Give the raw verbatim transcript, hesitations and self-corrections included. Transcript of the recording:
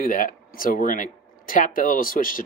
Do that. So we're gonna tap that little switch to